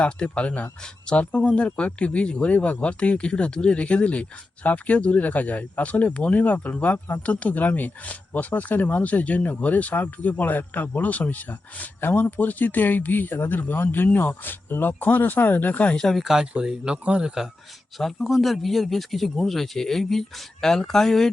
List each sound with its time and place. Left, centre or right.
0.0 s speech: left
16.2 s speech: centre